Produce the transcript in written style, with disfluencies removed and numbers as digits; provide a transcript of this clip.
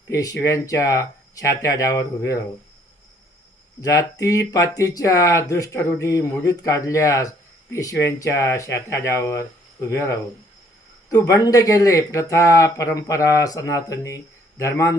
पेशव्यांच्या छाताड्यावर उभे राहून. जातीपातीच्या दुष्ट रूढी मोडीत काढल्यास पेशव्यांच्या छाताड्यावर उभे राहून. तू बंड केले प्रथा परंपरा सनातनी.